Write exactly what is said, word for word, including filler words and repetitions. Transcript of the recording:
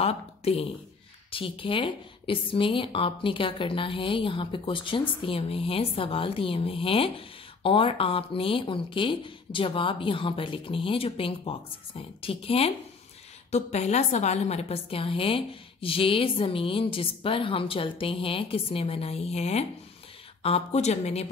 दें। ठीक है, इसमें आपने क्या करना है, यहाँ पे क्वेश्चंस दिए हुए हैं, सवाल दिए हुए हैं और आपने उनके जवाब यहाँ पर लिखने हैं जो पिंक बॉक्सेस हैं। ठीक है, तो पहला सवाल हमारे पास क्या है, ये ज़मीन जिस पर हम चलते हैं किसने बनाई है। आपको जब मैंने।